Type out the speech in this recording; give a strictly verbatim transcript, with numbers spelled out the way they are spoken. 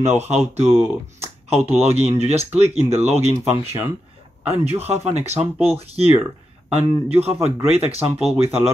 Know how to how to log in, you just click in the login function and you have an example here, and you have a great example with a lot.